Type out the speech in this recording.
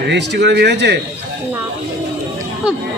Registry করে বিয়ে হয়েছে? না।